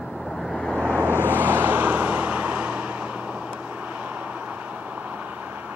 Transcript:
(no speech)